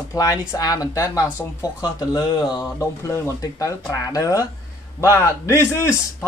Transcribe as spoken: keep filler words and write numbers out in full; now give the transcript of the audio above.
Supply នេះស្អាតមែនតើបាទសូម focus ទៅលើដុំភ្លើងបន្តិចទៅ Brother បាទ this is.